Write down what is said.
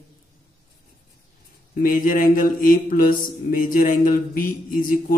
Measure angle A plus measure angle B is equal.